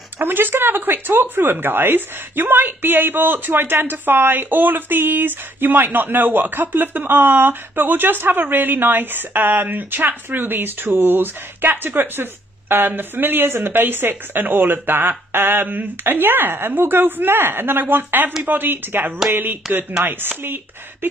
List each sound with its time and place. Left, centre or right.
0.2 s speech: right